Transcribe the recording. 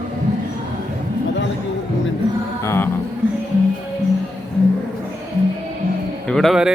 അതാണ് ഊണിന്റെ. ആ, ഇവിടെ വരെ.